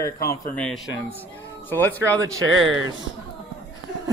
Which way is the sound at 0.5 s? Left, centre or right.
Centre.